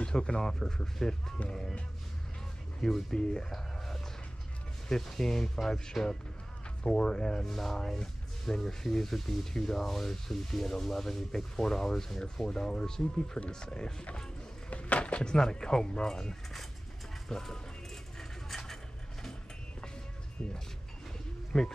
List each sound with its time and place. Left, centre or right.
0.0 s speech: left
3.5 s a sound: centre
4.8 s speech: centre
14.7 s a sound: left
15.2 s speech: centre
18.1 s vehicle: centre
21.5 s speech: centre